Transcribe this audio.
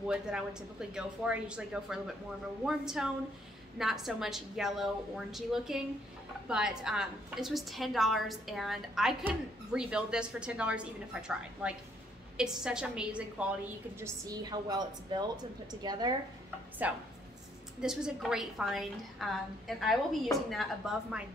Wood that I would typically go for. I usually go for a little bit more of a warm tone, not so much yellow, orangey looking. But this was $10, and I couldn't rebuild this for $10 even if I tried. Like, it's such amazing quality. You can just see how well it's built and put together. So this was a great find, and I will be using that above my